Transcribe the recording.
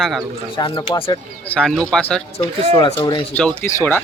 सांगा तुमचा. 9665. 9665. 341684. 3416.